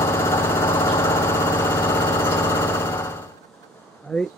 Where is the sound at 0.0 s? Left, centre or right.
Left.